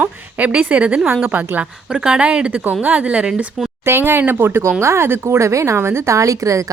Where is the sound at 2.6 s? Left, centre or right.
Right.